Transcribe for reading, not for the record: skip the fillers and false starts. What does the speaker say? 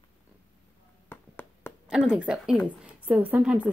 I don't think so. Anyways, so sometimes the